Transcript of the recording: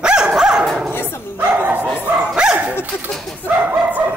Jesam li?